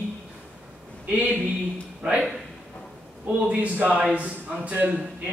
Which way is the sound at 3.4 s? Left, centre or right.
Right.